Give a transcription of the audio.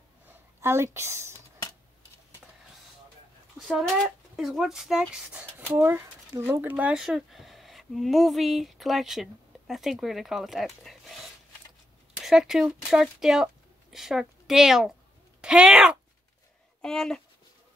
Alex. So that is what's next for the Logan Lasher movie collection. I think we're going to call it that. Shrek 2, Shark Tale, Tail, and